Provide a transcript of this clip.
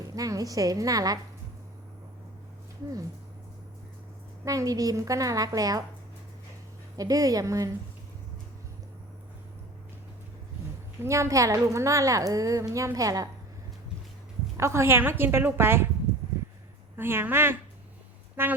นั่งเฉยๆมันน่ารัก นั่งดีๆมันก็น่ารักแล้ว อย่าดื้ออย่ามึน มันยอมแพ้แล้วลูกมันนอนแล้วเออมันยอมแพ้แล้ว เอาข้าวแห้งมากินไปลูกไป ข้าวแห้งมา นั่ง